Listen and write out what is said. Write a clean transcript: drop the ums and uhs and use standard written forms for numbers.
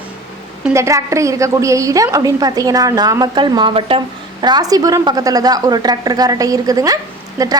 இந்த டிராக்டர் இருக்கக்கூடிய இடம் அப்படின்னு பார்த்தீங்கன்னா நாமக்கல் மாவட்டம் ராசிபுரம் பக்கத்தில் தான் ஒரு டிராக்டர் கரெக்டாக இருக்குதுங்க. இந்த.